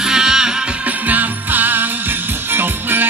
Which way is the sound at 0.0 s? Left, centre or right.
Centre.